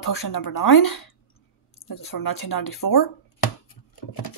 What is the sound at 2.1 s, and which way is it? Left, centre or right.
Speech, left.